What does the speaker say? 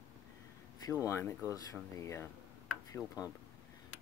Fuel line that goes from the fuel pump.